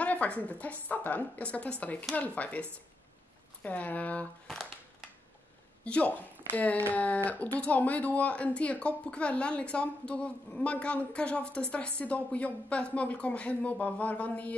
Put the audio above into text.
Här har jag faktiskt inte testat än. Jag ska testa det ikväll faktiskt. Ja, och då tar man ju då en tekopp på kvällen liksom. Då man kan kanske ha haft en stressig dag på jobbet, man vill komma hem och bara varva ner.